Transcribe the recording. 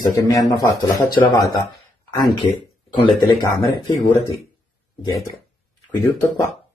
Che mi hanno fatto la faccia lavata anche con le telecamere, figurati dietro. Quindi tutto qua.